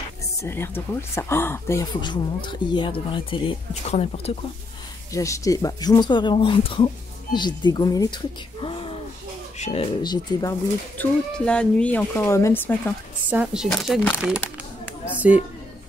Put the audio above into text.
Ça a l'air drôle, ça. Oh, d'ailleurs, faut que je vous montre. Hier, devant la télé, du grand n'importe quoi. J'ai acheté... Bah, je vous montrerai en rentrant. J'ai dégommé les trucs. Oh, j'étais barbouillée toute la nuit, encore même ce matin. Ça, j'ai déjà goûté. C'est...